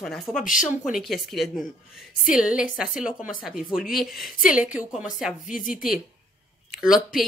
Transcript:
Afè. Ou p ap janm konnen kiyès ki lènmi w. Se lè sa, se lè w kòmanse ap evolye, se lè ke ou kòmanse ap vizite lòt peyi.